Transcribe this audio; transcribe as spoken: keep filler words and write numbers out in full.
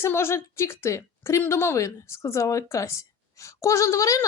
Можна втікти, крім домовини, сказала Касі. Кожна тварина.